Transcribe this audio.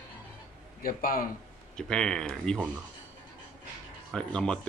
Japan。 Japan、日本な。はい、頑張って。